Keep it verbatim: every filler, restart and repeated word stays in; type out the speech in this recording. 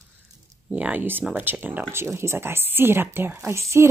Yeah, you smell the chicken, don't you? He's like, I see it up there. I see it.